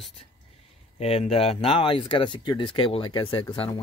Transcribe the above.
And now I just gotta secure this cable, like I said, because I don't want.